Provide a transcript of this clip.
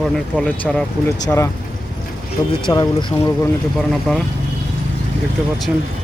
ধরনের ফলের চারা, ফুলের চারা, সবজির চারাগুলো সংগ্রহ করে নিতে পারেন আপনারা। দেখতে পাচ্ছেন।